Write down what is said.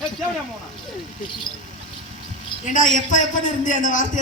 தேவையா போனா? ஏண்டா எப்ப எப்பன்னு இருந்தே அந்த வார்த்தையை.